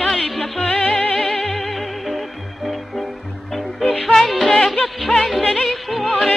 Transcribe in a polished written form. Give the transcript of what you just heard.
Al piacer. Discende, riaccende nel cuore.